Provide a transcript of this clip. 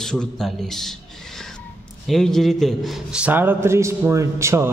47. એવી જ રીતે 37.6.